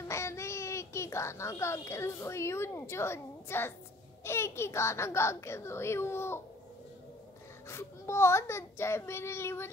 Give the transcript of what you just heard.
मैंने एक ही गाना गा के सोई हूँ, जो जस्ट एक ही गाना गा के सोई हूँ, वो बहुत अच्छा है मेरे लिए।